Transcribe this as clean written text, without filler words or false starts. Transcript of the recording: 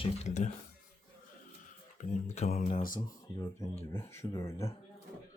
Şekilde benim yıkamam lazım. Gördüğün gibi. Şu da öyle.